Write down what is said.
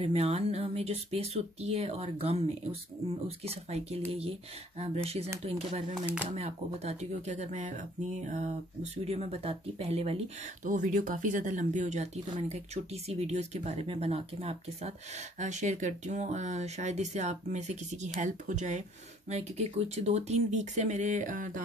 दरमियान में जो स्पेस होती है और गम में उसकी सफाई के लिए ये ब्रशेज़ हैं। तो इनके बारे में मैंने कहा मैं आपको बताती हूँ, क्योंकि अगर मैं अपनी उस वीडियो में बताती पहले वाली तो वो वीडियो काफ़ी ज़्यादा लंबी हो जाती है। तो मैंने कहा एक छोटी सी वीडियो इसके बारे में बना के मैं आपके साथ शेयर करती हूँ, शायद इससे आप में से किसी की हेल्प हो जाए, क्योंकि कुछ 2-3 वीक से मेरे।